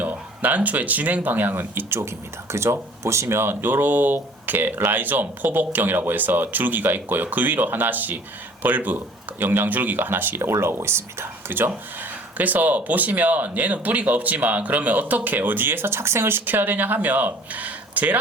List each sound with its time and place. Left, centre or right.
0.0 s speech: right
1.9 s speech: right